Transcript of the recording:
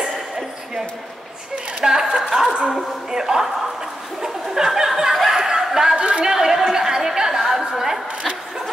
아주 중요하고. 나 아주 어? 나 아주 중요하고 잃어버린 거 아닐까? 나 아주 중요해?